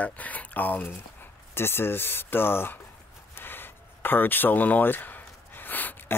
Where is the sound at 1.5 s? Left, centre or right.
Left.